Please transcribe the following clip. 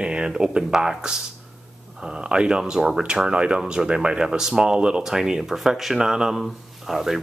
and open box items or return items, or they might have a small little tiny imperfection on them. They